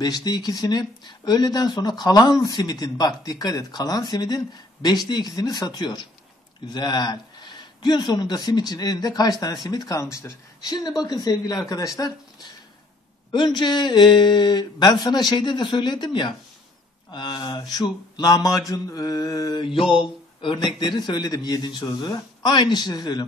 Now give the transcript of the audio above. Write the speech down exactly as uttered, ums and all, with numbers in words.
beşte ikisini, öğleden sonra kalan simitin, bak dikkat et, kalan simidin beşte ikisini satıyor. Güzel. Gün sonunda simitçinin elinde kaç tane simit kalmıştır? Şimdi bakın sevgili arkadaşlar. Önce e, ben sana şeyde de söyledim ya. E, şu lahmacun e, yol örnekleri söyledim yedinci soruda. Aynı şeyi söylüyorum.